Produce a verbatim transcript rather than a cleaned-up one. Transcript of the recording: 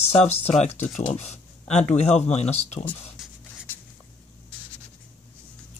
Subtract twelve, and we have minus twelve.